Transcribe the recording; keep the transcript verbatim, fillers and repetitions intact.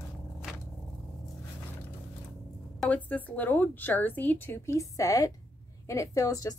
So it's this little jersey two-piece set, and it feels just